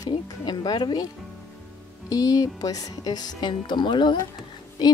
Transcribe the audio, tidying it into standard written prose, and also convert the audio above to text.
En Barbie. Y pues es entomóloga. Y